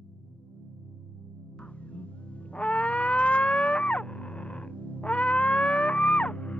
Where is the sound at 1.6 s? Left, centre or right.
Left.